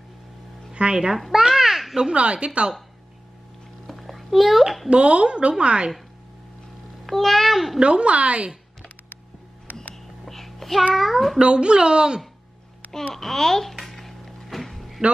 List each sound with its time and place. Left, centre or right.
0.9 s a child's voice: centre
1.3 s babbling: centre
2.1 s a woman's voice: right
3.8 s a sound: centre
4.8 s a woman's voice: right
7.1 s a child's voice: centre
7.8 s a woman's voice: right
10.2 s child singing: centre
11.0 s a child's voice: centre
11.5 s a woman's voice: right
13.1 s music: centre